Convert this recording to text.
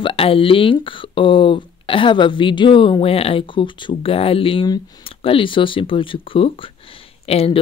A link of I have a video where I cooked ugali. Ugali is so simple to cook, and